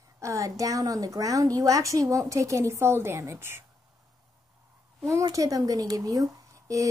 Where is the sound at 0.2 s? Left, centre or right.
Right.